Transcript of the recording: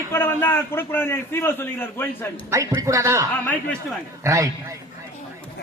கூட வந்தா கொடுக்கூடாது எங்க சீவா சொல்லுகிறார் கோயில்சாமி. மைக் பிடிக்கூடாதா? மைக் வச்சுட்டு வாங்க. ரைட்.